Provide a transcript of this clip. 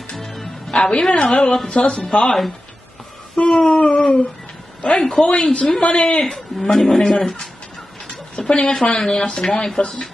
We even level up and sell some pie. And coins, money! Money, money, money. So pretty much one of the some money plus.